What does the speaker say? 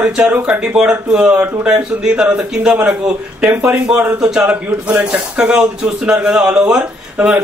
ఇచ్చారు. కడ్డీ border two times ఉంది. తర్వాత కింద మనకు టెంపరింగ్ బార్డర్ తో చాలా బ్యూటిఫుల్ అండ్ చక్కగా ఉంది. చూస్తున్నారు కదా, ఆల్ ఓవర్.